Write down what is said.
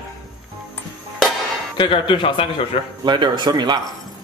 盖盖炖上3个小时，来点小米辣。